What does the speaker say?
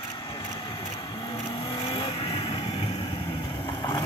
(no speech)